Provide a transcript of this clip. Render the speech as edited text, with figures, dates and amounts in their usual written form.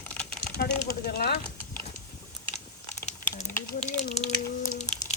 கடுகு போட்டுக்கலாம். கடுகு பொரியணும்.